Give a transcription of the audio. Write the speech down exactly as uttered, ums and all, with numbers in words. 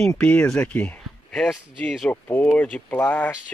Limpeza aqui. Resto de isopor, de plástico.